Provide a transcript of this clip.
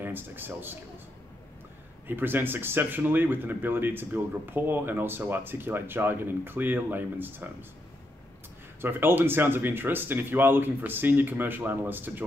Advanced Excel skills. He presents exceptionally with an ability to build rapport and also articulate jargon in clear layman's terms. So if Elvyn sounds of interest, and if you are looking for a senior commercial analyst to join